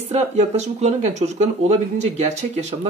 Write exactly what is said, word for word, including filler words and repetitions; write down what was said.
Ekstra yaklaşımı kullanırken çocukların olabildiğince gerçek yaşamda.